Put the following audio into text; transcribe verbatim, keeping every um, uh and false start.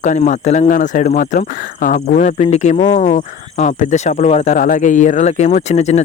కానీ మా తెలంగాణ సైడ్ మాత్రం గోధుమ పిండికేమో పెద్ద చేపలు పడతారు. అలాగే ఈ ఎర్రలకేమో చిన్న చిన్న.